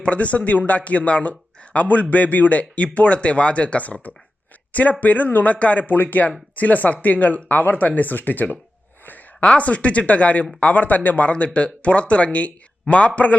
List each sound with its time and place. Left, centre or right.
0.0 s speech: left
9.4 s speech: left